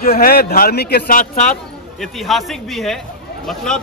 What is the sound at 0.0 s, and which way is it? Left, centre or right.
A man's voice, left.